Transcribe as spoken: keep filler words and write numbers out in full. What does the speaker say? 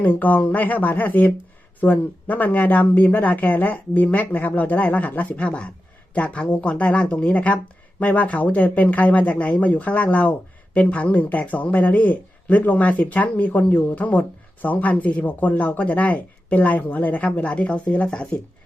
หนึ่งกล่องได้ห้าบาทห้าสิบ ส่วนน้ำมันงาดำบีมระดาแคร์และบีมแม็กนะครับเราจะได้รหัสละ สิบห้า บาท จากผังองค์กรใต้ล่างตรงนี้นะครับ ไม่ว่าเขาจะเป็นใครมาจากไหนมาอยู่ข้างล่างเรา เป็นผัง หนึ่ง แตกสอง binary ลึกลงมา สิบ ชั้น มีคนอยู่ทั้งหมด สองพันสี่สิบหก คนเราก็จะได้เป็นลายหัวเลยนะครับ เวลาที่เขาซื้อรักษาสิทธิ์